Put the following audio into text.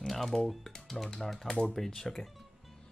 About dot dot about page. Okay.